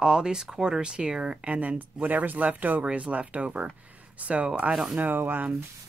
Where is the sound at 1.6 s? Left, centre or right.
Right.